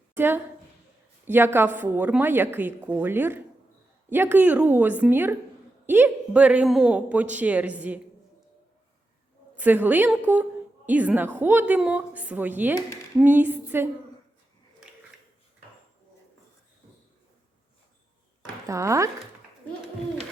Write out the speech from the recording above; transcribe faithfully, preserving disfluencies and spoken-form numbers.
Яка форма, який колір, який розмір. І беремо по черзі цеглинку і знаходимо своє місце. Так.